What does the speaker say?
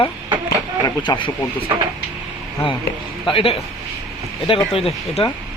রাখবো 450 টাকা। হ্যাঁ, তা এটা এটা কত? এটা এটা?